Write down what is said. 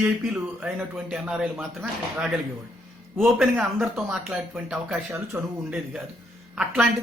విఐపీలు అయినటువంటి ఎన్ఆర్ఐలు మాత్రమే అక్కడికి రాగలిగేవాళ్ళు. ఓపెన్గా అందరితో మాట్లాడేటువంటి అవకాశాలు చనువు ఉండేది కాదు. అట్లాంటిది.